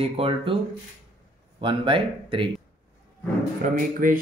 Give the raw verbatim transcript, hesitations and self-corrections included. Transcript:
Equal to one by three. From equation.